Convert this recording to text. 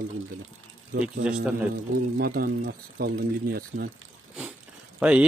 Бул деле. 2 жаштан өттү. Бул Мадан аксакалдын линиясынан. Баягы.